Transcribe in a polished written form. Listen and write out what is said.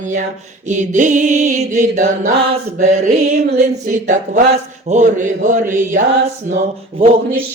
Іди, іди до нас, бери млинці та квас, гори, гори ясно, вогнище.